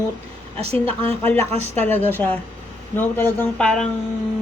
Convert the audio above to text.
As in, nakakalakas talaga siya. No, talagang parang